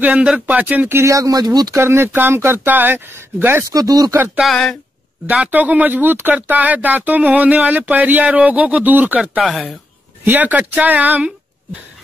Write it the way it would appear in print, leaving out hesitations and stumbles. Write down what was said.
के अंदर पाचन क्रिया को मजबूत करने का काम करता है, गैस को दूर करता है, दांतों को मजबूत करता है, दांतों में होने वाले पायरिया रोगों को दूर करता है। यह कच्चा आम।